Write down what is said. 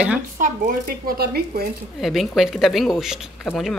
Muito sabor, tem que botar bem coentro. É bem coentro que dá bem gosto. Fica bom demais.